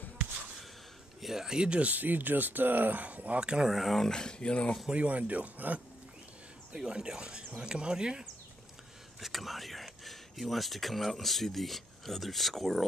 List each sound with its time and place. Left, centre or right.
1.2 s speech: centre
1.8 s speech: right
3.3 s speech: right
3.6 s speech: centre
4.0 s speech: centre
4.9 s speech: right
6.7 s speech: right
9.2 s speech: centre